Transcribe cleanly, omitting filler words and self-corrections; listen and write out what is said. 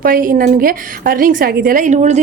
ನನಗೆ ಅರ್ನಿಂಗ್ಸ್ ಆಗಿದೆಯಲ್ಲ, ಇಲ್ಲಿ.